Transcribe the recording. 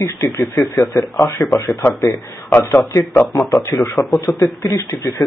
Degree সেলসিয়াসের আশেপাশে থাকবে। আজ রাজ্যের তাপমাত্রা ছিল সর্বোচ্চ 33 ডিগ্রি।